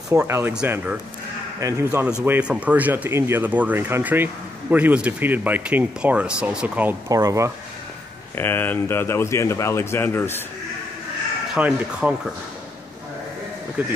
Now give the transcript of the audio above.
For Alexander, and he was on his way from Persia to India, the bordering country, where he was defeated by King Porus, also called Paurava, and that was the end of Alexander's time to conquer. Look at